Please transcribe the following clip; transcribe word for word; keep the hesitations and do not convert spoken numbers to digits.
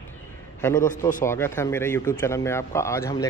Hello दोस्तों, स्वागत है मेरे यूट्यूब चैनल में आपका। आज हम।